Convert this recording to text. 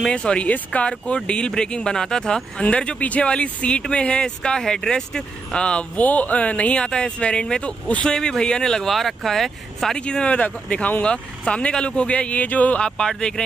में सॉरी इस कार को डील ब्रेकिंग बनाता था। अंदर जो पीछे वाली सीट में है इसका हेडरेस्ट वो नहीं आता है इस वेरिएंट में, तो उसे भी भैया ने लगवा रखा है। सारी चीज़ें मैं दिखाऊंगा। सामने का लुक हो गया, ये जो आप पार्ट देख रहे हैं।